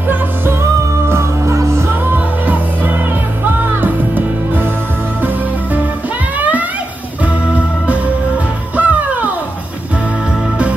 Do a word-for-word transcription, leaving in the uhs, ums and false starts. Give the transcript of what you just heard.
Прошу, прошу, без. Эй! Хоу!